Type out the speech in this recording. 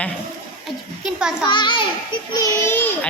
ขึ้นป.2 พี่พี